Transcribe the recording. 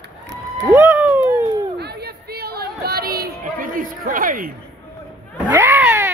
Woo! How you feeling, buddy? I think he's crying. Yeah!